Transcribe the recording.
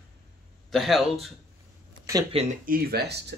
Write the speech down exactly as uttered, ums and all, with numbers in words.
The Held clip-in E-vest.